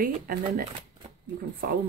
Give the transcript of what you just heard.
And then you can follow